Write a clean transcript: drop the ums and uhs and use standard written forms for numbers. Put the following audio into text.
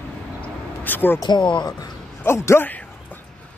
Square Quan. Oh, damn.